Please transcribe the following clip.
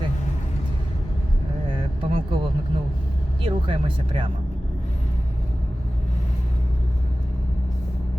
Помилково вмикнув. І рухаємося прямо.